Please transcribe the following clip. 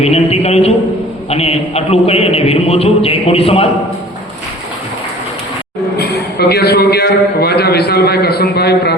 વિનંતી કરું છું અને આટલું કહી અને વિરમું છું. જય કોળી સમાજ. 1111 વાજા વિશાલભાઈ કરશનભાઈ.